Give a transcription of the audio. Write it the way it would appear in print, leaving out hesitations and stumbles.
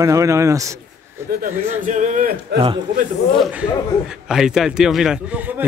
Buenas, buenas, buenas. Ah. Ahí está el tío, mira.